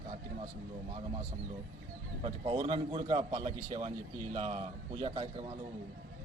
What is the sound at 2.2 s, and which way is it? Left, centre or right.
A man's voice, right.